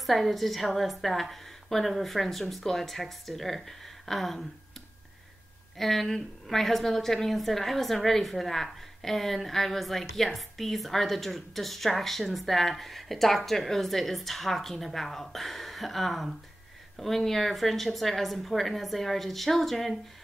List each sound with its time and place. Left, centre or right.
0.0 s a woman's voice: centre
5.8 s a woman's voice: centre